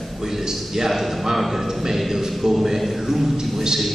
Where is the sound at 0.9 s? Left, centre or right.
Centre.